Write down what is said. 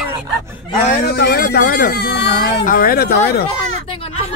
Está bueno, está bueno, está bueno. Está bueno, está bueno. No tengo nada.